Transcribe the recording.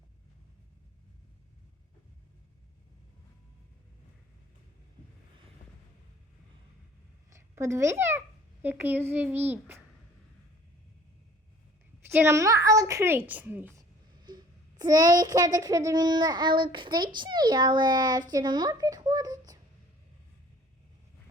Подивіться, який живіт. Все одно електричний. Це яке таке він електричний, але все одно підходить.